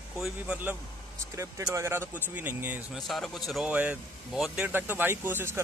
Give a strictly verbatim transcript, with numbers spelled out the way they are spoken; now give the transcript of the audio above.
कोई भी मतलब स्क्रिप्टेड वगैरह तो कुछ भी नहीं है इसमें, सारा कुछ रॉ है। बहुत देर तक तो भाई कोशिश कर।